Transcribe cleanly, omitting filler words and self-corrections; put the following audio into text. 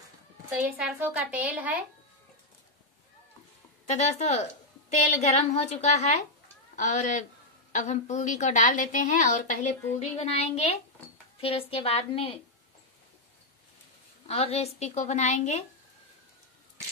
तो ये सरसों का तेल है। तो दोस्तों तेल गरम हो चुका है और अब हम पूरी को डाल देते हैं और पहले पूरी बनाएंगे, फिर उसके बाद में और रेसिपी को बनाएंगे।